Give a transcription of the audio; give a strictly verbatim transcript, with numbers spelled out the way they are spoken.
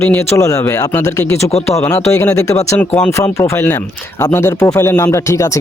নিয়ে চলে যাবে, আপনাদেরকে কিছু করতে হবে না। তো এখানে দেখতে পাচ্ছেন confirm profile name, আপনাদের প্রোফাইলের নামটা ঠিক আছে।